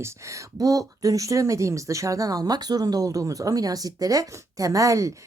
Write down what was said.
Bu dönüştüremediğimiz, dışarıdan almak zorunda olduğumuz amino asitlere temel